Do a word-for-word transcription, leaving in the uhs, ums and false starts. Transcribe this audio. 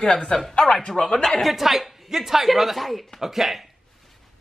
Can have this up. All right, Jerome. No, get tight. Get tight, brother. Get Tight. Okay.